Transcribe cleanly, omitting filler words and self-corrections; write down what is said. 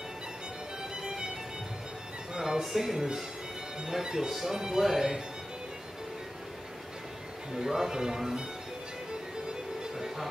Well, I was thinking you might feel some play in the rocker arm. I pop.